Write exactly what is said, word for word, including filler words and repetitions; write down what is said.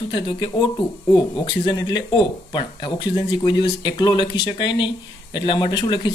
શું થાય? તો કે O two. ઓ, ઓક્સિજન એટલે ઓ, પણ ઓક્સિજનથી કોઈ દિવસ એકલો લખી શકાય નહીં, એટલા માટે શું લખી?